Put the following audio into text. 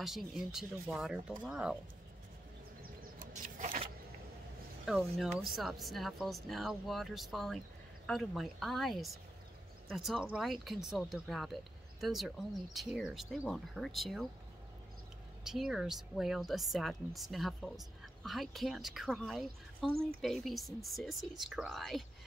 Splashing into the water below. Oh no, sobbed Snaffles, now water's falling out of my eyes. That's all right, consoled the rabbit. Those are only tears. They won't hurt you. Tears, wailed a saddened Snaffles. I can't cry. Only babies and sissies cry.